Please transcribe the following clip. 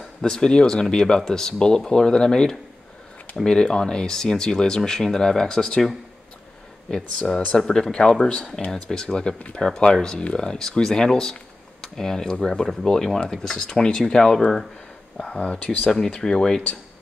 This video is going to be about this bullet puller that I made. I made it on a CNC laser machine that I have access to. It's set up for different calibers, and it's basically like a pair of pliers. You squeeze the handles, and it'll grab whatever bullet you want. I think this is 22 caliber, 270 308.